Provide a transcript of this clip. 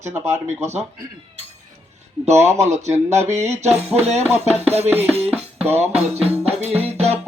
చిన్న పాట మీకోసం. దోమలు చిన్నవి జబ్బులేమో పెద్దవి, దోమలు చిన్నవి జబ్బు.